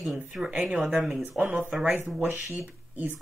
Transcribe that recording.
Through any other means. Unauthorized worship is